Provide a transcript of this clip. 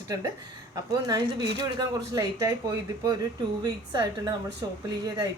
അപ്പോൾ ഞാനിത് വീഡിയോ എടുക്കാൻ കുറച്ച് ലേറ്റായി പോയി. ഇതിപ്പോൾ ഒരു 2 വീക്സ് ആയിട്ടുണ്ട് നമ്മുടെ ഷോപ്പിൽ ഈ ഒരു